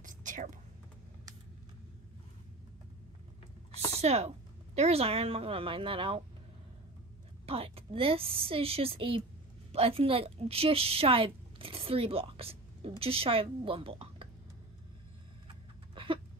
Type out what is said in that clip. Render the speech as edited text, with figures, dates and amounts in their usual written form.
It's terrible. So, there is iron. I'm not going to mine that out. But this is just a, I think like just shy of 3 blocks. Just shy of 1 block.